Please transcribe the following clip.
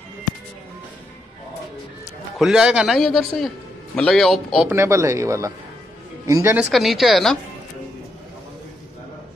खुल जाएगा ना ये इधर से, मतलब ये ओपनेबल है ये वाला। इंजन इसका नीचे है ना?